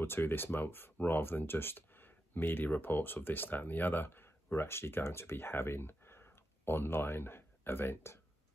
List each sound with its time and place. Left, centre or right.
0.0 s speech: left